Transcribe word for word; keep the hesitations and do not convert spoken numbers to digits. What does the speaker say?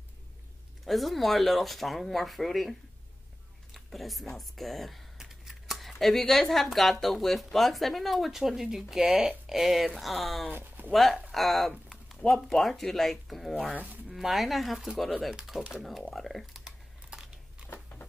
This is more a little strong, more fruity, but it smells good. If you guys have got the Whiff Box, let me know which one did you get and um what um what bar do you like more. Mine, I have to go to the coconut water.